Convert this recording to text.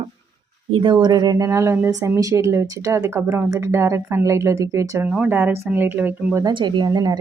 இதை ஒரு 2 நாள் வந்து செமி ஷேடில் வச்சுட்டு அதுக்கப்புறம் வந்துட்டு டேரெக்ட் சன்லைட்டில் தூக்கி வச்சிடணும். டேரெக்ட் சன்லைட்டில் வைக்கும்போது தான் செடி வந்து நிறைய.